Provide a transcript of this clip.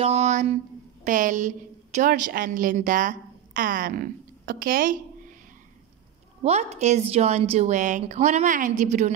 John, Bill, George and Linda, Anne. Okay. What is John doing? هنا ما عندي pronoun.